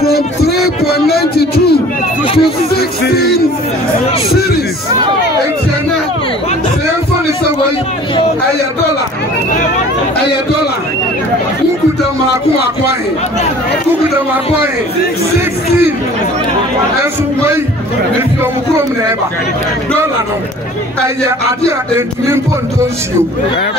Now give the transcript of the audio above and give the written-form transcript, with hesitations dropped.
From 3.92 to 16 cedis. Enti ɛnɛ sɛ yɛmfa ne sɛ wei ɛyɛ dollar, ɛyɛ dollar. Wokuta mmaako mmaako ahe? Wokuta mmaako ahe? 16. Ɛnso wei efi ɔmo kurom na ɛba. Dollar no ɛyɛ ade a ɛntumi mpo ntɔ nsuo.